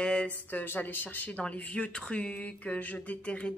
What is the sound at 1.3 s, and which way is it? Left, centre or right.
Speech, centre.